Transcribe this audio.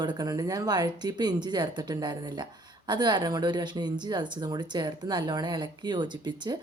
കൊടുക്കുന്നുണ്ട്. ഞാൻ വഴറ്റിയപ്പോൾ ഇഞ്ചി ചേർത്തിട്ടുണ്ടായിരുന്നില്ല. അത് കാരണം കൊണ്ട് ഒരു കഷ്ണം ഇഞ്ചി ചതച്ചതും കൂടി ചേർത്ത് നല്ലോണം ഇളക്കി യോജിപ്പിച്ച്.